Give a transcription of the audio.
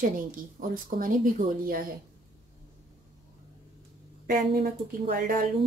चने की, और उसको मैंने भिगो लिया है। पैन में मैं कुकिंग ऑयल डाल लूँगी।